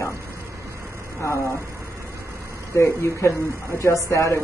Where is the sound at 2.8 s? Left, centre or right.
Left.